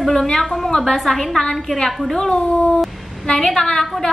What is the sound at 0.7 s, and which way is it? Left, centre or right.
A woman's voice, centre.